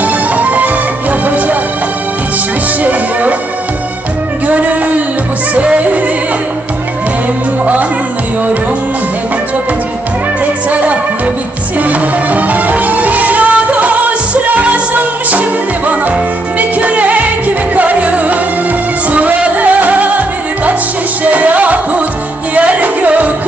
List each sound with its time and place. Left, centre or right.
0.0 s music: right
2.8 s music: right
4.5 s a sound: right
5.5 s music: right
10.4 s music: right